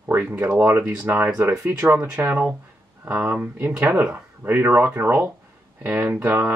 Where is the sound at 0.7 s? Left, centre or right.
Right.